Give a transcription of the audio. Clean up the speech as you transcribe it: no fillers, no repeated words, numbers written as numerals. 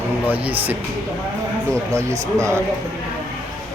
120 รูป 120 บาท